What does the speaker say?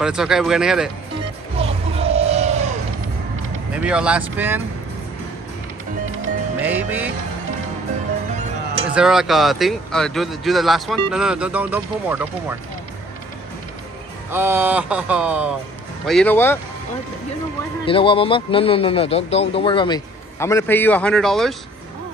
But it's okay, we're gonna hit it. Maybe our last spin. Maybe. Is there like a thing? Do the last one? No, no, don't pull more. Don't pull more. Oh, well, you know what? You know what, honey? You know what, Mama? No, no, no, no. Don't worry about me. I'm gonna pay you $100.